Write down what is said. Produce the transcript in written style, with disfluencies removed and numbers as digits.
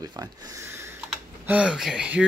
Be fine. Okay, here.